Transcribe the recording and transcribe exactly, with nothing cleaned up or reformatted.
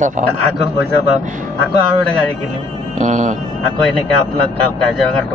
আকৌ পইচা পাম, আকৌ আৰু এটা গাড়ী কিনিম। উম। আকৌ এনেকে আপোনাক কা- কাজিৰঙা।